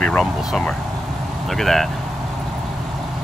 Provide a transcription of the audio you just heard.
Rumble somewhere. Look at that.